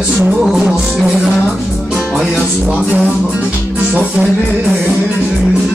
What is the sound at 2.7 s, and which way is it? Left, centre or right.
Music, right.